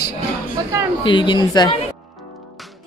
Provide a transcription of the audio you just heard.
Bilginize.